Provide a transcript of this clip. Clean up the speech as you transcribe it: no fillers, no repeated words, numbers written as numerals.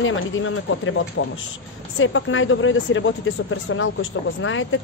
Нема ни да имаме потреба од помош. Сепак, најдобро е да си работите со персонал кој што го знаете.